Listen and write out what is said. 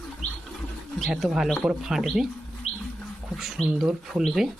যত ভালো করে ফাটবে, খুব সুন্দর ফুলবে।